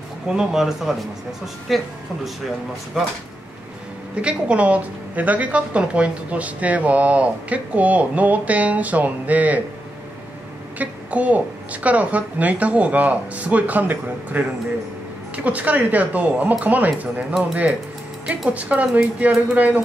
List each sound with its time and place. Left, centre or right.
0.3 s speech: centre
2.9 s speech: centre
4.1 s a woman's voice: centre
10.8 s a woman's voice: centre